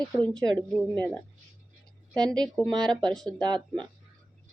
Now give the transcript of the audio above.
ఇక్కడ ఉంచాడు భూమి మీద. తండ్రి, కుమార, పరిశుద్ధాత్మ.